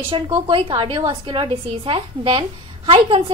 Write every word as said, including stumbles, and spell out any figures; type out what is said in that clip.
Patient को कोई cardiovascular disease है, then high.